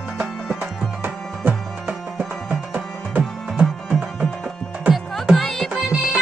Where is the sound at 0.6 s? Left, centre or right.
Right.